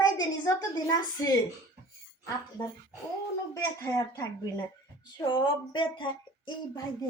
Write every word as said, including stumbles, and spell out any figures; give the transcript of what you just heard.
বাইদেনি যতদিন আছে আপনার কোনো ব্যথা আর থাকবে না, সব ব্যথা এই বাইদেনি।